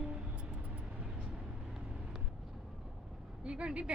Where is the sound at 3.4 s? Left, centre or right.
Right.